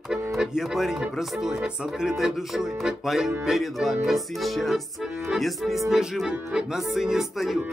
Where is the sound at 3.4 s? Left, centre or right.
Centre.